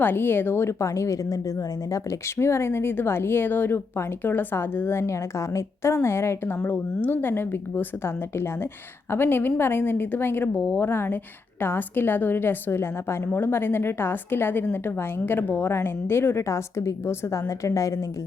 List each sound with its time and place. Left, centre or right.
0.0 s a woman's voice: left
2.4 s a woman's voice: left